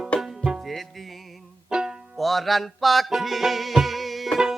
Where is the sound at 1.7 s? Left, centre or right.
Right.